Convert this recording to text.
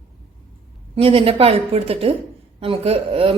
ഇനി ഇതിന്റെ പൾപ്പ് എടുത്തിട്ട് നമുക്ക്